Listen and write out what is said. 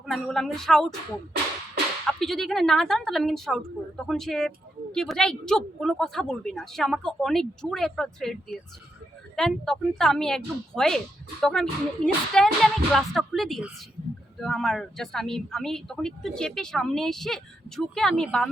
তখন আমি বললাম, আমি শাউট করব, আপনি যদি এখানে না দাঁড়ান তাহলে আমি কিন্তু শাউট করবো। তখন সে কি বোঝায়, চুপ, কোনো কথা বলবি না। সে আমাকে অনেক জোরে একটা থ্রেট দিয়েছে। দেন তখন তো আমি একদম ভয়ে, তখন আমি ইনস্ট্যান্টলি আমি গ্লাসটা খুলে দিয়েছি। তো আমার জাস্ট আমি তখন একটু চেপে সামনে এসে ঝুঁকে আমি বাম।